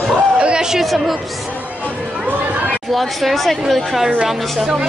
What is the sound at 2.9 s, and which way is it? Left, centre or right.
A woman's voice, centre.